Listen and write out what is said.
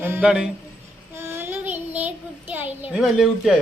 എന്താണ്? വലിയ കുട്ടിയായില്ലേ? നീ വലിയ കുട്ടിയായോ?